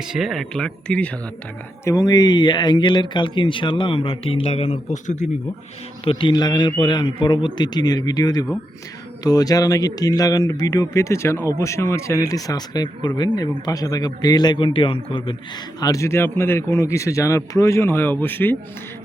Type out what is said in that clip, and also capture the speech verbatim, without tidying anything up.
সে এক লাখ তিরিশ হাজার টাকা। এবং এই অ্যাঙ্গেলের কালকে ইনশাল্লাহ আমরা টিন লাগানোর প্রস্তুতি নিব। তো টিন লাগানোর পরে আমি পরবর্তী টিনের ভিডিও দিব। তো যারা নাকি টিন লাগানোর ভিডিও পেতে চান, অবশ্যই আমার চ্যানেলটি সাবস্ক্রাইব করবেন এবং পাশে থাকা বেল আইকনটি অন করবেন। আর যদি আপনাদের কোনো কিছু জানার প্রয়োজন হয়, অবশ্যই।